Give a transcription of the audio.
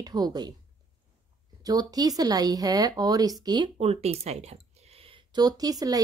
हो गई। चौथी सिलाई है और इसकी उल्टी साइड है। चौथी सिलाई।